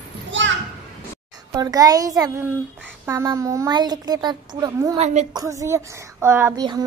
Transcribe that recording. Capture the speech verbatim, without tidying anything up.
और गाइस अभी मामा मोबाइल देखने पर पूरा मोबाइल में खुशी है। और अभी हम।